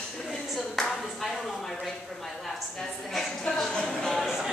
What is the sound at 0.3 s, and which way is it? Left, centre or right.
Clapping, centre.